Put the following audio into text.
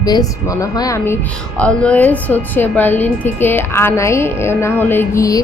Best মনে হয়। আমি অলওয়েজ হচ্ছে বার্লিন থেকে আনাই, না হলে গিয়ে।